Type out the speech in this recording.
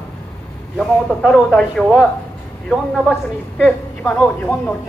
山本太郎代表はいろんな場所に行って今の日本の。